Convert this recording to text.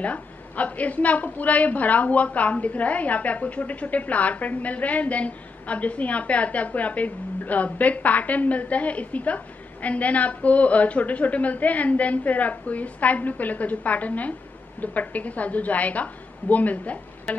अब इसमें आपको पूरा ये भरा हुआ काम दिख रहा है। यहाँ पे आपको छोटे छोटे फ्लावर प्रिंट मिल रहे हैं। Then आप जैसे यहाँ पे आते हैं आपको यहाँ पे एक बिग पैटर्न मिलता है इसी का, एंड then आपको छोटे छोटे मिलते हैं। एंड then फिर आपको ये sky blue colour का जो पैटर्न है दुपट्टे के साथ जो जाएगा वो मिलता है।